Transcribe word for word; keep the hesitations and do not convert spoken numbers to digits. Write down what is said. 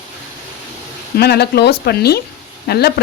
இந்த மாதிரி நல்லா க்ளோஸ் பண்ணி நல்லா.